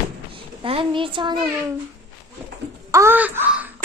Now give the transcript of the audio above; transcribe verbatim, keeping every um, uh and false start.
Ben bir tane buldum. Aa!